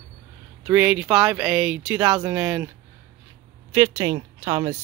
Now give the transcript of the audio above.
385, a 2015 Thomas.